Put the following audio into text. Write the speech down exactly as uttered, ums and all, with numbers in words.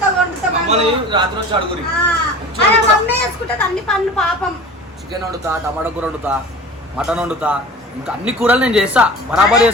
వండుతాం. మమ్మల్ని రాత్రి వచ్చి అడుగురి. ఆ, అరే మమ్మీ చేసుకుంటది అన్ని పనులు పాపం. చికెన్ వండుతా, టమాటా కూర వండుతా, మటన్ వండుతా, ఇంకా అన్ని కూరలు నేను చేస్తా బరాబర్.